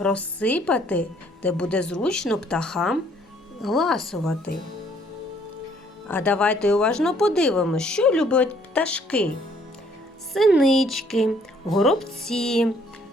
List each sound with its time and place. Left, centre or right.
0.0 s speech: centre
6.1 s speech: centre
10.3 s speech: centre